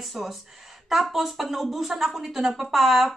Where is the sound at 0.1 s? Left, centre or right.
Centre.